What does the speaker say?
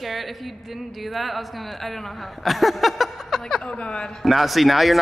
Garrett, if you didn't do that, I was going to, I don't know how. I'm like, oh God. Now, see, now you're